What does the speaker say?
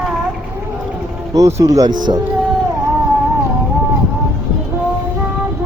প্রচুর গাড়ির চাপ।